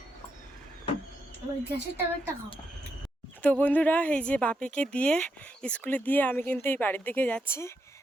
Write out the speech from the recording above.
গ্যাসের ট্যাবলেটটা খাও। তো বন্ধুরা, এই যে বাপিকে দিয়ে স্কুলে দিয়ে আমি কিন্তু এই বাড়ির দিকে যাচ্ছি।